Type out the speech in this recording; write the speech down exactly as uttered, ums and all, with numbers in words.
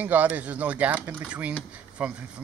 Guard is there's no gap in between from, from.